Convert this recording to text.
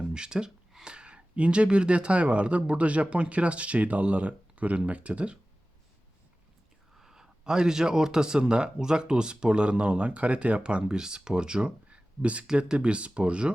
İnce bir detay vardır. Burada Japon kiraz çiçeği dalları görünmektedir. Ayrıca ortasında uzak doğu sporlarından olan karate yapan bir sporcu, bisikletli bir sporcu.